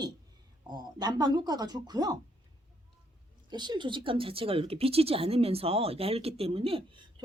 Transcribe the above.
난방 효과가 좋고요. 실 조직감 자체가 이렇게 비치지 않으면서 얇기 때문에.